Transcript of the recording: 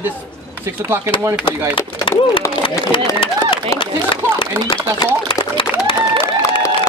This 6 o'clock in the morning for you guys. Woo! Thank you. 6 o'clock, and that's all?